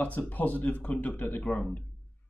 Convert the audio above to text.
That's a positive conductor to ground.